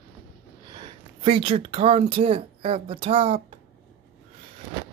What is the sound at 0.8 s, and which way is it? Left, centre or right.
Speech, right.